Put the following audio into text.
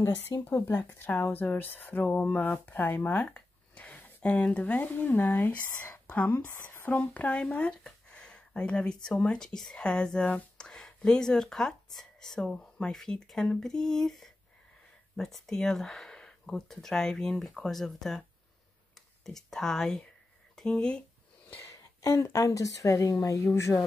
A simple black trousers from Primark and very nice pumps from Primark. I love it so much. It has a laser cut so my feet can breathe, but still good to drive in because of this tie thingy. And I'm just wearing my usual